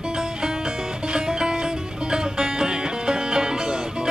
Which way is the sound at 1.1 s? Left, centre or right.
Centre.